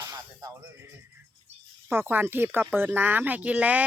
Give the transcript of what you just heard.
พ่อควานทิพย์ก็เปิดน้ำให้กินแล้